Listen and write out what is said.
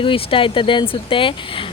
ಇಷ್ಟ ಆಯ್ತದೆ ಅನಿಸುತ್ತೆ.